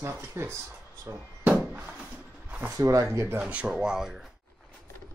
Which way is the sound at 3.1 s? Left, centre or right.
Right.